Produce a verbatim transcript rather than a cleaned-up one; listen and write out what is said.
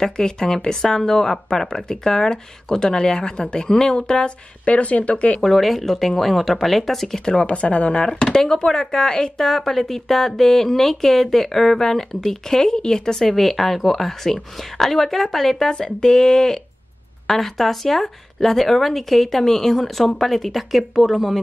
Que están empezando a, para practicar con tonalidades bastante neutras, pero siento que colores lo tengo en otra paleta, así que este lo va a pasar a donar. Tengo por acá esta paletita de Naked de Urban Decay y esta se ve algo así. Al igual que las paletas de Anastasia, las de Urban Decay también es un, son paletitas que por los momentos